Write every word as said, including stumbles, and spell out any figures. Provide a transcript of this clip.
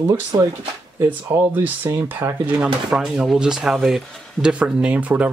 It looks like it's all the same packaging on the front. You know, we'll just have a different name for whatever.